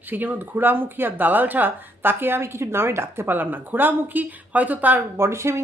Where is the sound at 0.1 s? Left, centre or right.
Right.